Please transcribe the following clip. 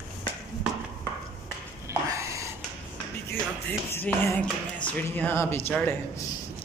अभी आप देख रहे हैं कि मैं सीढ़ियाँ अभी चढ़े।